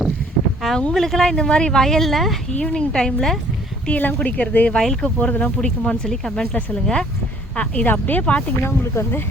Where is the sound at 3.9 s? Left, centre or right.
Left.